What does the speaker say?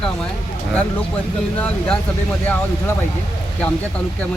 काम आहे, कारण लोकप्रतिनिधींना विधानसभेमध्ये आवाज उठला पाहिजे की आमच्या तालुक्यामध्ये.